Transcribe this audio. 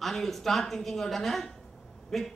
And you will start thinking you have done a big